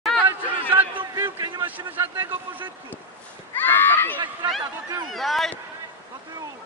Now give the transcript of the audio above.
Walczymy żadną piłkę, nie ma siebie żadnego pożytku. Każda piłka jest strata, do tyłu. Graj! Do tyłu.